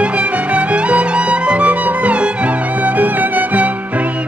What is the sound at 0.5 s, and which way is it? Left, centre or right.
Music, right.